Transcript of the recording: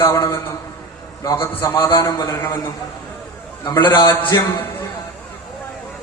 ഉണ്ടാവണമെന്നും ലോകത്ത് സമാധാനം പുലരണമെന്നും നമ്മുടെ രാജ്യം.